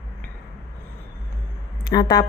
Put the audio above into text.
आता.